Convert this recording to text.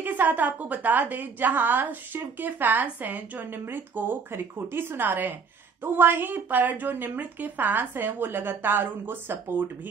के साथ आपको बता दें, जहां शिव के फैंस हैं जो निमृत को खरी खोटी सुना रहे हैं, तो वहीं पर जो निमृत के फैंस हैं वो लगातार उनको सपोर्ट भी।